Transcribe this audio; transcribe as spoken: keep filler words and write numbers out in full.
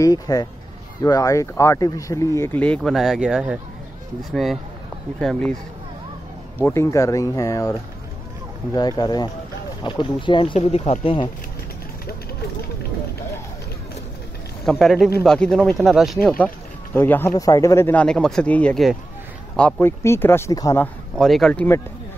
Lake है जो एक आर्टिफिशियली एक लेक बनाया गया है जिसमें ये फैमिलीज़ बोटिंग कर रही हैं और एंजॉय कर रहे हैं। आपको दूसरे एंड से भी दिखाते हैं। कंपैरेटिवली बाकी दिनों में इतना रश नहीं होता, तो यहाँ पे फ्राइडे वाले दिन आने का मकसद यही है कि आपको एक पीक रश दिखाना और एक अल्टीमेट।